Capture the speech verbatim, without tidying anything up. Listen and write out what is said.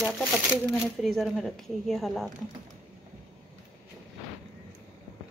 जाता है। पत्ती भी मैंने फ्रीज़र में रखी है। ये हालात हैं।